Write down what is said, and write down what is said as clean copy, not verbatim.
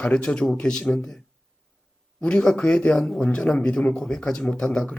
가르쳐주고 계시는데 우리가 그에 대한 온전한 믿음을 고백하지 못한다.